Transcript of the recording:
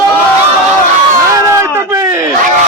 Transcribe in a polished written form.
নারায়ে তাকবীর।